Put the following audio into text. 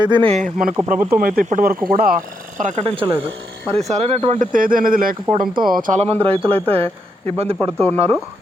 తేదీని మనకు ప్రభుత్వం అయితే ఇప్పటి వరకు కూడా ప్రకటించలేదు. మరి సరైనటువంటి తేదీ అనేది లేకపోవడంతో చాలామంది రైతులు అయితే ఇబ్బంది పడుతూ ఉన్నారు.